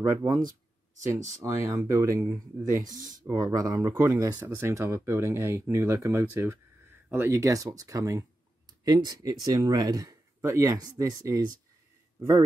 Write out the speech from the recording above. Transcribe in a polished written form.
Red ones, since I am building this, or rather I'm recording this at the same time of building a new locomotive. I'll let you guess what's coming. Hint, it's in red. But yes, this is very